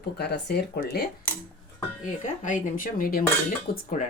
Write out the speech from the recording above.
ಉಪ್ಪು ಖಾರ ಸೇರಿಕೊಳ್ಳಿ. ಈಗ 5 ನಿಮಿಷ ಮೀಡಿಯಮ್ ಉರಿಲಿ ಕುದಿಸ್ಕೊಳ್ಳೋಣ.